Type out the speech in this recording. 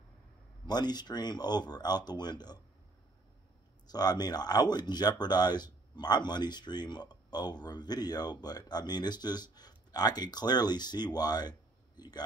Money stream over, out the window. So, I mean, I wouldn't jeopardize my money stream over a video, but I mean, it's just, I can clearly see why you guys.